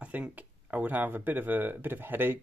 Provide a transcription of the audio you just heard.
I think I would have a bit of a headache.